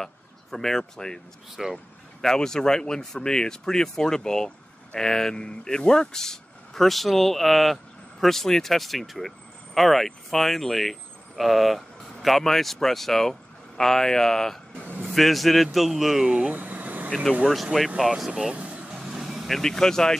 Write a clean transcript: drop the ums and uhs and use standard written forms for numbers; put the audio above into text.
from airplanes. So that was the right one for me. It's pretty affordable and it works. Personally attesting to it. All right, finally, got my espresso. I visited the loo in the worst way possible. And because I